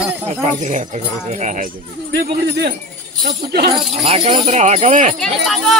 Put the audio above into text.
दे पकड़ दे। हाकले तेरा हाकले।